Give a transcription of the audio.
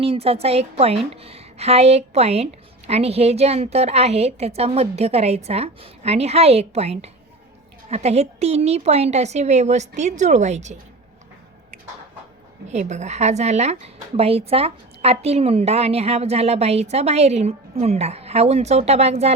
इंचाचा एक पॉईंट, हा एक पॉईंट आणि हे जे अंतर आहे त्याचा मध्य करायचा आणि हा एक पॉईंट. आता हे तिन्ही पॉईंट असे व्यवस्थित जुळवायचे. हे बघा, हा झाला बाहीचा आतील मुंडा आणि हा झाला बाहीचा बाहेरील मुंडा. हा उंचवटा भाग झाला.